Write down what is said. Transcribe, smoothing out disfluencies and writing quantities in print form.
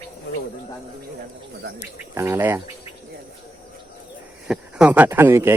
ตังอะไรอ่ะ เอามาตั้งนี่แก